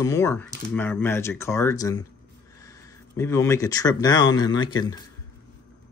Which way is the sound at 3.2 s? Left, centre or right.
Centre.